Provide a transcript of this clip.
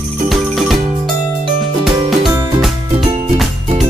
(no speech)